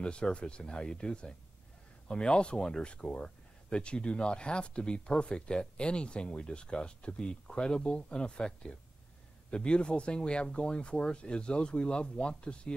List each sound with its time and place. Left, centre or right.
0.0 s speech: left